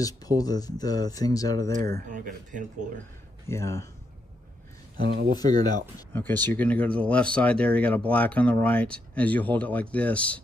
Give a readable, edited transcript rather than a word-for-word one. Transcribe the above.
Just pull the things out of there. I don't got a pin puller. Yeah. I don't know. We'll figure it out. Okay, so you're going to go to the left side there. You got a black on the right as you hold it like this.